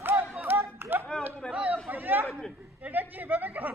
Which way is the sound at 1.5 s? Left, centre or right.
Right.